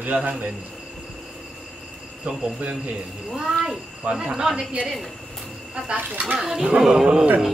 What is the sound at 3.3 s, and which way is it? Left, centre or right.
A child's voice, centre.